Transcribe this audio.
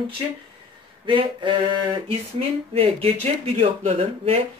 İçin ve ismin ve gece blokların ve.